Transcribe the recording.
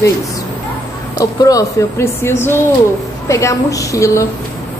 Ver isso. Ô, prof, eu preciso pegar a mochila.